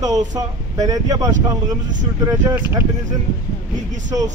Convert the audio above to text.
Da olsa belediye başkanlığımızı sürdüreceğiz. Hepinizin bilgisi olsun.